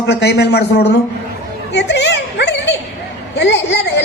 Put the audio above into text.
ಮಕ್ಳ ಕೈ ಮೇಲೆ ಮಾಡಿಸು ನೋಡುನು. ಎತ್ರಿ ನೋಡಿ ನೋಡಿ, ಎಲ್ಲ ಎಲ್ಲ.